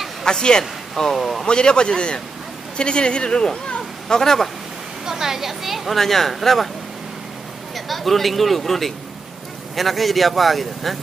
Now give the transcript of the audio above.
Asien. Oh, mau jadi apa ceritanya? Sini, sini, sini dulu. Oh, kenapa? Kok nanya sih? Oh, nanya. Kenapa? Nggak tahu. Berunding dulu, berunding. Enaknya jadi apa gitu? Hah?